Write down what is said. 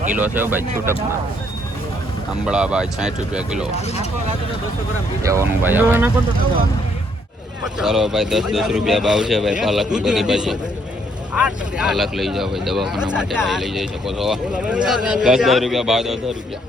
Kilo છે ભાઈ છૂટકમાં. આંબળા ભાઈ 60 રૂપિયા કિલો. કહેવાનું ભાઈ આ ભાઈ. ચાલો ભાઈ, 10-10 રૂપિયા ભાવ છે ભાઈ પાલકની બધી ભાજી. પાલક લઈ જાઓ ભાઈ, દવાખાના માટે ભાઈ લઈ જઈ શકો છો. 10-10 રૂપિયા ભાવ, 10-10 રૂપિયા.